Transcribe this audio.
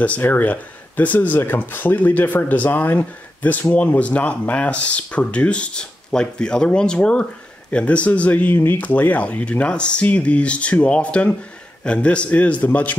This area. This is a completely different design. This one was not mass produced like the other ones were, and this is a unique layout. You do not see these too often, and this is the much